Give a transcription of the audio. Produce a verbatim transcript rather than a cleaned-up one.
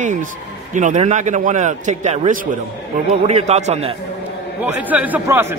You know, they're not gonna wanna take that risk with him. What, what are your thoughts on that? Well, it's a, it's a process.